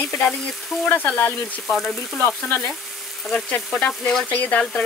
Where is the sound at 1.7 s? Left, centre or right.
Centre.